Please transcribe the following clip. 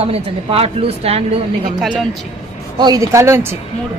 గమనించండి, పాటలు, స్టాండ్లు అన్ని గమనించండి. కలోంచి. ఓ, ఇది కలోంచి. మూడు.